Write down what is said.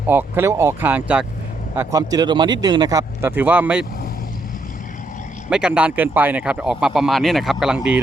ออกเขาเรียกว่าออกห่างจาก ความเจริญออกมานิดนึงนะครับ แต่ถือว่าไม่กันดารเกินไปนะครับ ออกมาประมาณนี้นะครับกำลังดี